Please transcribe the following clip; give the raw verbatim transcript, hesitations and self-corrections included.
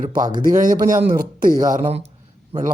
ഒരു പകുതി കഴിഞ്ഞപ്പോൾ ഞാൻ നിർത്തി, കാരണം വെള്ളം.